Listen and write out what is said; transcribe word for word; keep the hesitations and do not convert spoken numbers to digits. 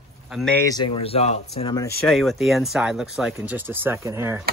Amazing results. And I'm gonna show you what the inside looks like in just a second here.